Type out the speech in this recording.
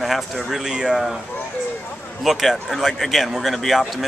Have to really look at, and like again, we're going to be optimistic.